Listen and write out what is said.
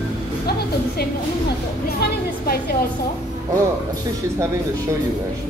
Ano to? The same? Ano nga to? This one is spicy also? Oh no, actually she's having the shoyu actually.